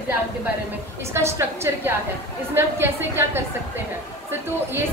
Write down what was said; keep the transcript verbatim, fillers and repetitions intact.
Exam के बारे में, इसका स्ट्रक्चर क्या है, इसमें हम कैसे क्या कर सकते हैं। सो तो ये।